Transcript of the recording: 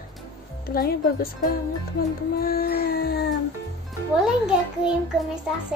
Gelangnya bagus banget, teman-teman. Boleh nggak kirim ke Miss?